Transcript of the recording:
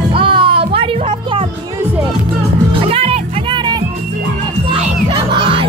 Oh, why do you have to have music? I got it! I got it! Come on!